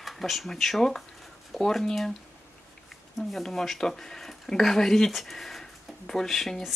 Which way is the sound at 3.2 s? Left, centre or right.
Centre.